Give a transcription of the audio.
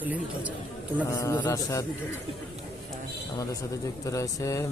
Rashad আমাদের সাথে যুক্ত রয়েছে।